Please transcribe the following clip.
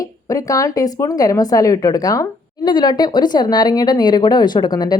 ഒരു 1/4 ടീസ്പൂൺ ഗരം മസാല ഇട്ട് കൊടുക്കാം. പിന്നെ ഇതിലോട്ട് ഒരു ചെറുനാരങ്ങയുടെ നീര് കൂടെ ഒഴിച്ചു കൊടുക്കുന്നുണ്ട്.